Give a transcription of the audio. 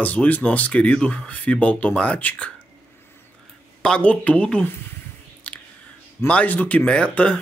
Azuis, nosso querido Fibo Automática. Pagou tudo, mais do que meta.